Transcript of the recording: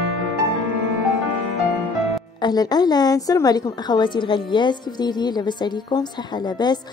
أهلا أهلا، السلام عليكم اخواتي الغاليات، كيف دايرين؟ لاباس عليكم؟ صحة لاباس.